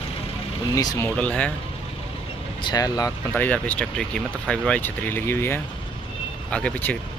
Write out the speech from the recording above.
19 model है, 6,45,000 रुपये इस ट्रैक्टर की कीमत। फाइबर वाली छतरी लगी हुई है, आगे पीछे।